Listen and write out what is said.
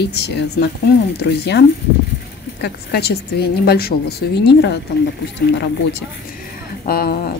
Знакомым, друзьям, как в качестве небольшого сувенира, там, допустим, на работе.